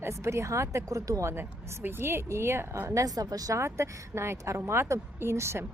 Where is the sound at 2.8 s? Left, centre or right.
Right.